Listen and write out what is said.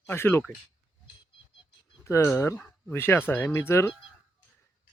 असे लोक आहेत. तर विषय असा आहे, मी जर